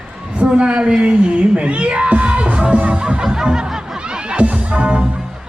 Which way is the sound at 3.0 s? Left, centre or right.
Right.